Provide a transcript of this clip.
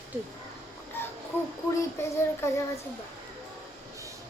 20 পেজের কাছাকাছি।